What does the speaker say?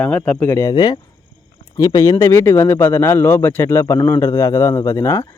தப்பு கிடையாது. இப்போ இந்த வீட்டுக்கு வந்து பார்த்தோன்னா லோ பட்ஜெட்டில் பண்ணணுன்றதுக்காக தான் வந்து பார்த்திங்கன்னா.